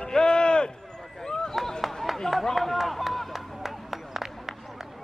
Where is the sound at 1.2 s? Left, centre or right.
Left.